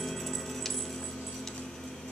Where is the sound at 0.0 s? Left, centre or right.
Centre.